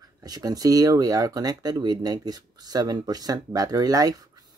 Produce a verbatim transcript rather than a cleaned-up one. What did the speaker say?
As you can see here, we are connected with ninety-seven percent battery life.